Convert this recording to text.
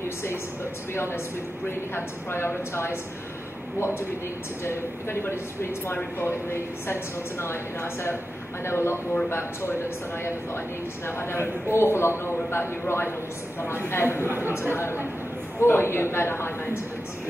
New season, but to be honest, we've really had to prioritise what do we need to do. If anybody reads my report in the Sentinel tonight, you know, I said I know a lot more about toilets than I ever thought I needed to know. I know an awful lot more about urinals than I ever needed to know. Boy, you men are high maintenance.